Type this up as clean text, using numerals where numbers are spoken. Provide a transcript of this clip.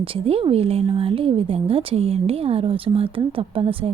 మంచిది. వీలైన వాళ్ళు ఈ విధంగా చేయండి. ఆ రోజు మాత్రం తప్పనిసరిగా.